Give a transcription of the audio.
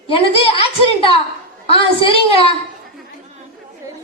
எனது ஆக்சிடென்டா? ஆ சரிங்க.